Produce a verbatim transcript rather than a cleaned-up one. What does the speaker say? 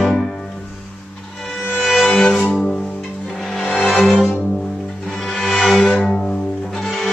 (no speech)